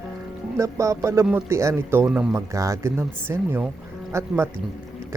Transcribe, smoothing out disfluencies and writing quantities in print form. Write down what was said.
Napapalamutian ito ng magagandang disenyo at matingkad.